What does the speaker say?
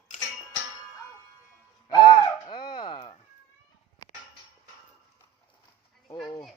โอ้